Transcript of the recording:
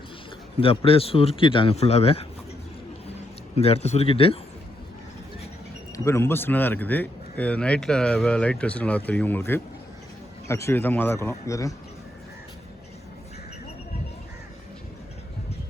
இந்த அப்படியே சுருக்கிட்டாங்க ஃபுல்லாகவே. இந்த இடத்த சுருக்கிட்டு இப்போ ரொம்ப சின்னதாக இருக்குது. நைட்டில் லைட் வச்சு நல்லா தெரியும் உங்களுக்கு. ஆக்சுவலி தான் மாதா குளம். இங்கே.